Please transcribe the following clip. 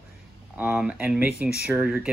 and making sure you're getting